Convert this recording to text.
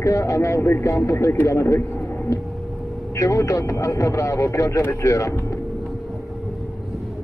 A nord del campo 6 km. Ricevuto Alfa Bravo, pioggia leggera.